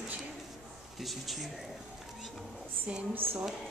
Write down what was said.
Тысячи. 700.